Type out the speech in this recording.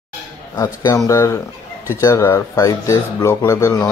আজকে আমরা টিচাররা 5 days block level.